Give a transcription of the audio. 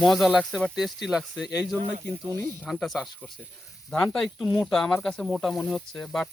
মজা লাগছে বা টেস্টি লাগছে, এই জন্যই কিন্তু উনি ধানটা চাষ করছে। ধানটা একটু মোটা, আমার কাছে মোটা মনে হচ্ছে, বাট।